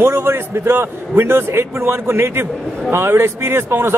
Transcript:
Moreover यसभित्र windows 8.1 को native एउटा experience pound.